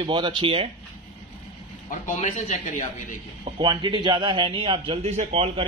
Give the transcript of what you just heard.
बहुत अच्छी है। और कॉम्बिनेशन चेक करिए आप, ये देखिए। और क्वांटिटी ज्यादा है नहीं, आप जल्दी से कॉल करें।